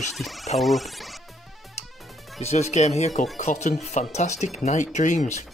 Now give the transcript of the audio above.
Power up. There's this game here called Cotton Fantastic Night Dreams.